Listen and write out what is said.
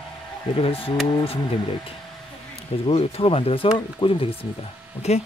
얘를 가지고 쑥 주면 됩니다. 이렇게. 그래가지고 턱을 만들어서 꽂으면 되겠습니다. 오케이?